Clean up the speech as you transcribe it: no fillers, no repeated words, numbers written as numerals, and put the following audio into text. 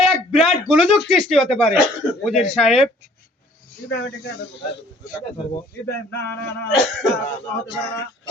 এক বিরাট গোলযোগ সৃষ্টি হতে পারে। উজির সাহেব। না না না, হতে পারে না।